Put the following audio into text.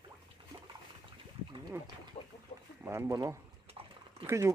หมานบ่เนาะ คืออยู่